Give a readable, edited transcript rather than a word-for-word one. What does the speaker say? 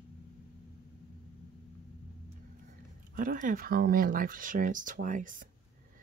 Why do I have home and life insurance twice?